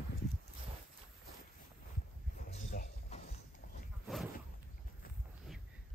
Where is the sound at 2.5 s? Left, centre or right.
Left.